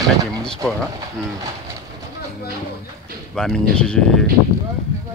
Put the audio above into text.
Nagiye muri siporo, bamenyesheje.